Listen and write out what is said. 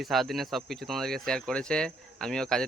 সারাদিনে সব কিছু তোমাদেরকে শেয়ার করেছে। আমিও কাজে।